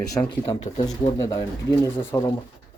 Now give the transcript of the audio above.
Mieszanki tamte też głodne, dałem gliny ze solą.